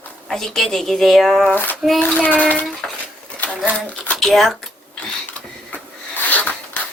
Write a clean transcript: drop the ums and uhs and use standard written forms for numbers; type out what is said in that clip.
맛있게 드세요. 네네. 저는 예약.